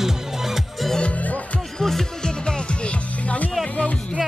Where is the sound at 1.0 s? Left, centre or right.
Left.